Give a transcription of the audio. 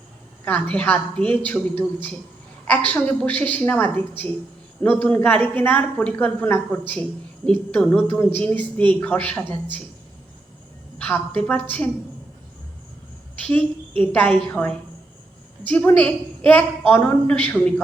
কাঁধে হাত দিয়ে ছবি তুলছে, একসঙ্গে বসে সিনেমা দেখছে, নতুন গাড়ি কেনার পরিকল্পনা করছে, নিত্য নতুন জিনিস দিয়ে ঘর সাজাচ্ছে। ভাবতে পারছেন? ঠিক এটাই হয় জীবনে এক অনন্য সমীকরণ।